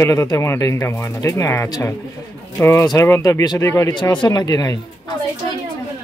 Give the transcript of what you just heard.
হলে তো তেমন একটা ইনকাম হয় না, ঠিক না? আচ্ছা, তো সাহেবান, তো বিয়ে শাদী করার ইচ্ছা আছে নাকি নাই? আছে।